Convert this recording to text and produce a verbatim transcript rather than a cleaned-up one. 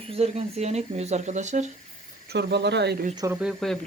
Süzerken ziyan etmiyoruz arkadaşlar. Çorbalara ayırıyoruz. Çorbaya koyabiliyoruz.